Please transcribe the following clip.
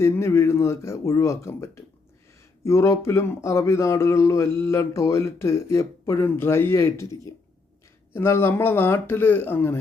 തെന്നി വീഴുന്നതൊക്കെ ഒഴിവാക്കാൻ പറ്റും. യൂറോപ്പിലും അറബി നാടുകളിലും എല്ലാം ടോയ്ലറ്റ് എപ്പോഴും ഡ്രൈ ആയിട്ടിരിക്കും. എന്നാൽ നമ്മളെ നാട്ടിൽ അങ്ങനെ.